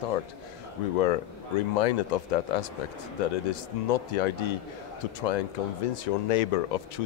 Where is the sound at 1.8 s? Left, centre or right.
Left.